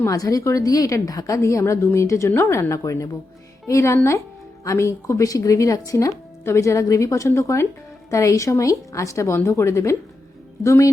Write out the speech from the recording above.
মাঝারি করে দিয়ে এটা ঢাকা দিয়ে আমরা 2 মিনিটের জন্য রান্না করে নেব। এই রান্নায় আমি খুব বেশি গ্রেভি রাখছি না, তবে যারা গ্রেভি পছন্দ করেন তারা এই সময় আঁচটা বন্ধ করে দেবেন। 2 মিনিট।